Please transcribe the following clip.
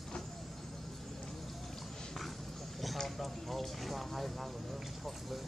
តដល់ហៅហើយឡើងលើផុសលើ។